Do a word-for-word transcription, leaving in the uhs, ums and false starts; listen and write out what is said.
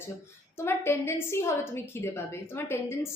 তোমার টেন্ডেন্সি হবে তুমি খিদে পাবে, তোমার টেন্ডেন্সি।